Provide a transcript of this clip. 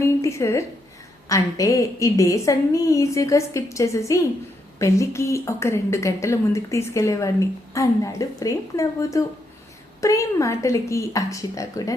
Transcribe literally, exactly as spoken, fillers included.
ఏంటి సార్? అంటే ఈ డేస్ అన్నీ ఈజీగా స్కిప్ చేసేసి పెళ్ళికి ఒక రెండు గంటల ముందుకు తీసుకెళ్లేవాడిని అన్నాడు ప్రేమ్ నవ్వుతూ. ప్రేమ్ మాటలకి అక్షిత కూడా.